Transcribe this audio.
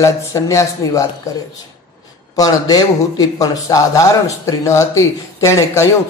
સંન્યાસની વાત કરે છે. પણ દેવહૂતિ પણ સાધારણ સ્ત્રી ન હતી. તેણે કહ્યું.